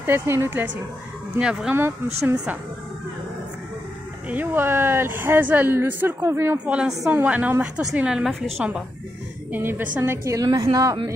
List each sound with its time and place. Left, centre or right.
0.0 s a woman's voice: right
1.4 s a woman's voice: centre
1.8 s speech: right
4.3 s a woman's voice: right
6.6 s a woman's voice: centre
8.3 s a woman's voice: centre
9.5 s a woman's voice: right
10.2 s a woman's voice: right